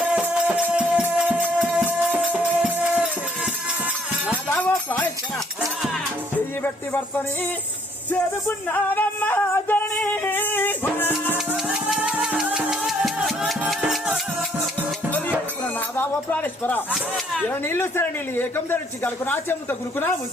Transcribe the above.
నాదావో ప్రాణేశ్వర, చెయ్యి పెట్టి భర్తని చేదుకున్నానమ్మా జనని. నాదావో ప్రాణేశ్వర, ఇలా నీళ్లు సరే నీళ్లు ఏకం ధరించి గలుకునా చెమ్ముత గురుకునా.